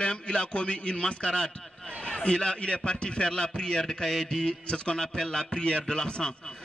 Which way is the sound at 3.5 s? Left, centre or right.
Left.